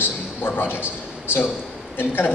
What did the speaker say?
And more projects. So, and kind of